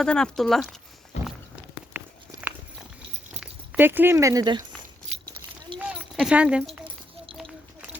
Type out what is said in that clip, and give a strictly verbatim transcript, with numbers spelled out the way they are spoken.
Abdullah. Bekleyin beni de. Efendim.